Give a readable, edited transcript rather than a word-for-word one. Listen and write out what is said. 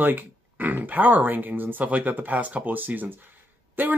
Like power rankings and stuff like that the past couple of seasons. They were